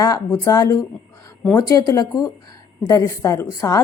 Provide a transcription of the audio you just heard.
భుజాలు, మోచేతులకు ధరిస్తారు.